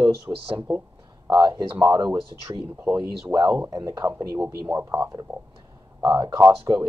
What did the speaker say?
Was simple. His motto was to treat employees well and the company will be more profitable. Costco.